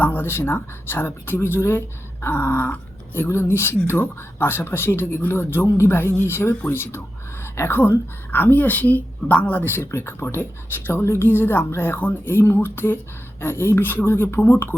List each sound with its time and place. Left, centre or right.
0.0 s a woman's voice: left